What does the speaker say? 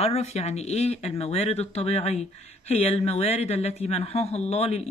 عرف يعني إيه الموارد الطبيعية؟ هي الموارد التي منحها الله.